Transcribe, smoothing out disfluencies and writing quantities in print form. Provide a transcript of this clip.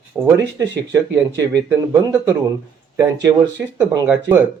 वरिष्ठ शिक्षक यांचे वेतन बंद करून त्यांच्यावर शिस्तभंगाचे.